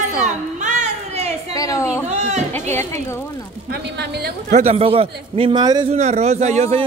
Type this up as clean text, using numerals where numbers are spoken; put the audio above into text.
La madre, se me olvidó. Es que ya tengo uno. A mi mami le gusta. Pero tampoco, mi madre es una rosa, yo soy